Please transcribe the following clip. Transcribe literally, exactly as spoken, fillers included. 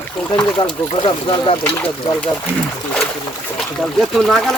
জাল জাল জাল জাল জাল জাল।